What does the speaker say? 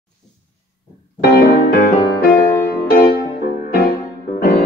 (no speech)